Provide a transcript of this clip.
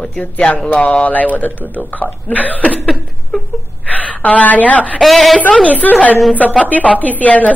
我就这样咯，来我的嘟嘟 court。好啦，你还有哎，所以你是很 supportive of TCM 的。